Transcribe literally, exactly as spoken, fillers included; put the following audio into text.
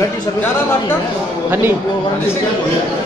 क्या नाम आपका? हनी। हनी सिंह।